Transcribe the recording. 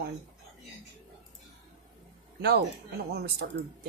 No, I don't want to restart your